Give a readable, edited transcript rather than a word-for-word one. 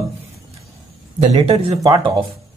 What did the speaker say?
The latter is a part of